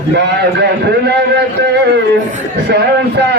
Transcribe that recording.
बाग फुलवतो संसार.